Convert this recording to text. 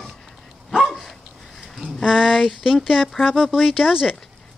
I think that probably does it.